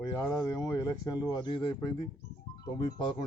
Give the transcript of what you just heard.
ఏడాది ఏమో ఎలక్షన్లు అది ఇది అయిపోయింది. 9-11.